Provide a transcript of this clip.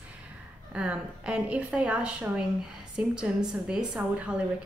And if they are showing symptoms of this, I would highly recommend